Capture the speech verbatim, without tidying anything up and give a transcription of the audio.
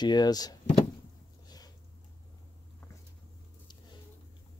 She is.